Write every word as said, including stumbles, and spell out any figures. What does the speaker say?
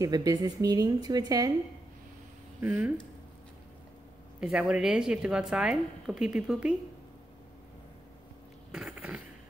You have a business meeting to attend? Hmm? Is that what it is? You have to go outside? Go pee pee poopy?